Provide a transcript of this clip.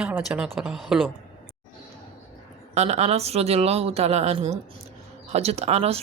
আলোচনা করা হলো। আনাস রদিয়াল্লাহু তাআলা আনহু, হযরত আনাস।